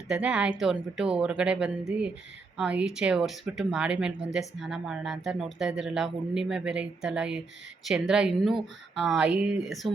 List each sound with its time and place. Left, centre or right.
0.1 s speech: centre